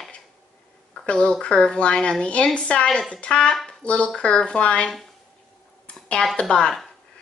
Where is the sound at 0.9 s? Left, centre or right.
Centre.